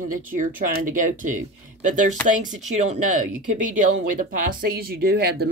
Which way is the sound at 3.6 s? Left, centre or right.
Right.